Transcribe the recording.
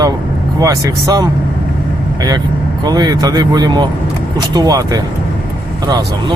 Квасик сам, а як коли, тоді будемо куштувати разом. Ну,